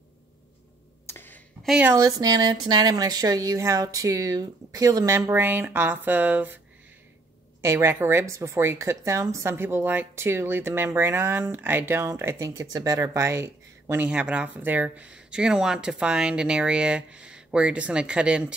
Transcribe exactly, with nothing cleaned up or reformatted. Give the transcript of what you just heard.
Hey y'all, it's Nana. Tonight I'm gonna show you how to peel the membrane off of a rack of ribs before you cook them. Some people like to leave the membrane on. I don't. I think it's a better bite when you have it off of there. So you're gonna want to find an area where you're just gonna cut into.